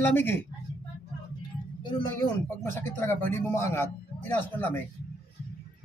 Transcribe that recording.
Lamig eh. Ganun lang yun. Pag masakit talaga, pag di mo maangat, inaas ng lamig.